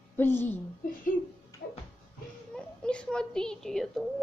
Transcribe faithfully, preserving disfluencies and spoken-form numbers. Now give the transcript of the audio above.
Блин. Ну, не смотрите это.